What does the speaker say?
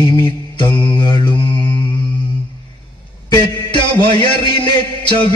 നിമിത്തങ്ങളും പെറ്റ വയറിനെ.